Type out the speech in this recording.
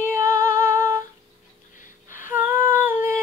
Hallelujah.